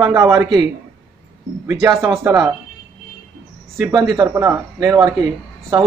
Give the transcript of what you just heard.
వారికి విద్యా సంస్థల సిబ్బంది తరపున నేను వారికి.